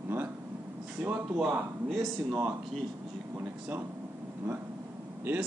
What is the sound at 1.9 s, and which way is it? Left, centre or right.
Speech, centre.